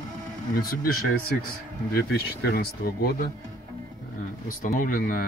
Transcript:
Mitsubishi ASX 2014 года установлена.